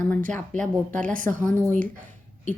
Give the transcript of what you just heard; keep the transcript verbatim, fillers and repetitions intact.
म्हणजे आपल्या बोटाला सहन होईल.